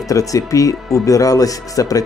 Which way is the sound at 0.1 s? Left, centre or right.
Left.